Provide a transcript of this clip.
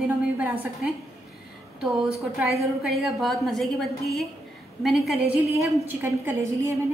दिनों में भी बना सकते हैं, तो उसको ट्राई ज़रूर करिएगा, बहुत मज़े की बनती है ये। मैंने कलेजी ली है, चिकन की कलेजी ली है मैंने।